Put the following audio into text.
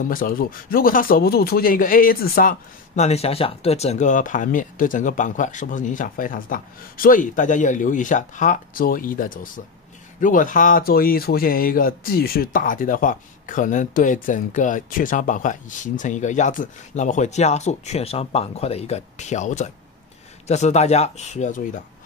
能不能守得住？如果它守不住，出现一个 AA 自杀，那你想想，对整个盘面、对整个板块是不是影响非常之大？所以大家要留意一下它周一的走势。如果它周一出现一个继续大跌的话，可能对整个券商板块形成一个压制，那么会加速券商板块的一个调整，这是大家需要注意的。